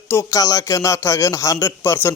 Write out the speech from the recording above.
তো কালাকে না থাকেন 100%।